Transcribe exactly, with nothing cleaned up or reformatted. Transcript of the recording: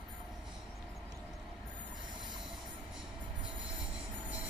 (no speech)